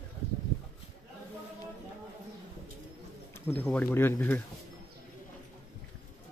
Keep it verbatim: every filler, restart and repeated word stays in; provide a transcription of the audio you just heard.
वो देखो बड़ी बड़ी वाली भीड़।